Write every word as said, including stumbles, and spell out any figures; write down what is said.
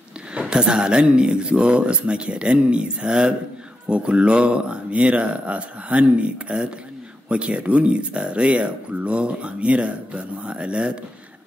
ተሳሃለኒ እግዚኦ እስመ ኬደኒ ሰብእ ወኩሎ አሚረ አስራሃኒ ቀትል ወኬዱኒ ጸርየ ኩሎ አሚረ በንውሃ ዕለት።